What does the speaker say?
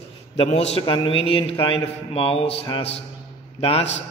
The most convenient kind of mouse has dash.